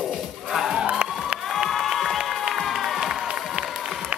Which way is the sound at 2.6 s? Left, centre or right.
Centre.